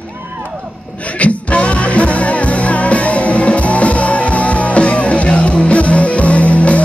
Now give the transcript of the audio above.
'Cause I play the Joker for you.